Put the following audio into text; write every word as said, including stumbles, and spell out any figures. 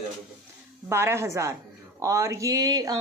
बारह हजार। और ये।